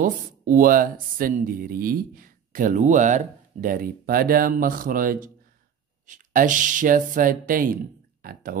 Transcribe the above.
Huruf wa sendiri keluar daripada makhraj asy-syafatain atau